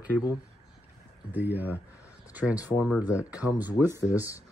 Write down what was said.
Cable. The transformer that comes with this.